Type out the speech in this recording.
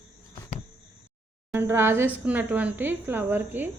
మనం డ్రా చేసుకున్నటువంటి ఫ్లవర్కి.